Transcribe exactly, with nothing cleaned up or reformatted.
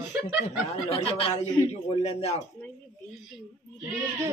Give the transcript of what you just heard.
यार लौड़िया बना रही है, वीडियो खोल लेने आप।